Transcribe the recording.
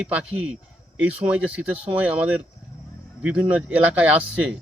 পাখি এই সময় যে শীতের সময় আমাদের বিভিন্ন এলাকায় আসছে।